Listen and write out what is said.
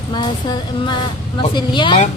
Masilya.